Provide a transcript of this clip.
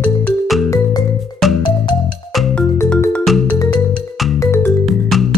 (no speech)